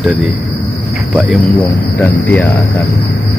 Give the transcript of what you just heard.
Dari Baim Wong dan dia akan.